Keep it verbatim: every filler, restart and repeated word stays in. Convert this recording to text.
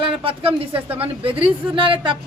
పథకం తీసేస్తామని బెదిరిస్తున్నారే తప్ప.